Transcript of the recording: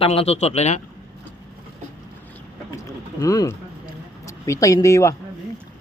ตำกันสดๆเลยนะ ฝีตีนดีว่ะ